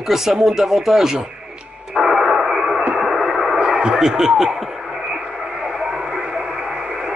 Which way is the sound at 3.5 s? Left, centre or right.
Centre.